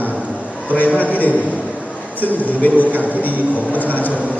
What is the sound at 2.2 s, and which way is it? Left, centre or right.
A man's voice, left.